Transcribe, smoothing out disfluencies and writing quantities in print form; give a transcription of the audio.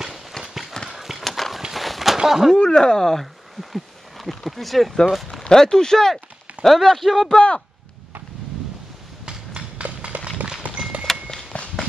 Oula! Touché. Ça va? Eh, touché! Un verre qui repart!